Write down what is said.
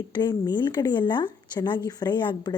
ಇಟ್ಟರೆ ಮೇಲ್ಗಡೆ ಎಲ್ಲ ಚೆನ್ನಾಗಿ ಫ್ರೈ ಆಗಿಬಿಡುತ್ತೆ.